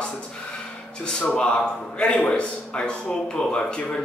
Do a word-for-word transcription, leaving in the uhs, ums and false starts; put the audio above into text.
It's just so awkward. Anyways, I hope uh, I've given